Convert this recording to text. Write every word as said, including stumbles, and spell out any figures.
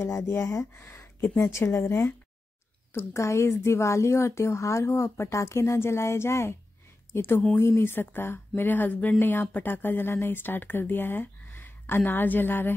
जला दिया है, कितने अच्छे लग रहे हैं। तो गाइस दिवाली और त्योहार हो और पटाखे ना जलाए जाए, ये तो हो ही नहीं सकता। मेरे हस्बैंड ने यहाँ पटाखा जलाना स्टार्ट कर दिया है, अनार जला रहे हैं।